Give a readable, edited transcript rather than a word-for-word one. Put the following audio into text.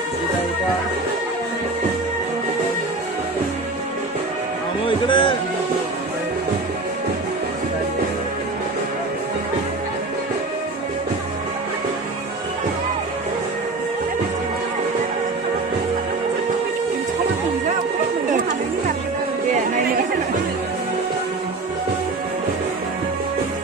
दे नायनो।